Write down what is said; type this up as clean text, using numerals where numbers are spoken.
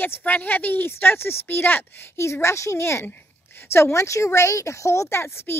Gets front heavy, he starts to speed up. He's rushing in. So once you rate, hold that speed.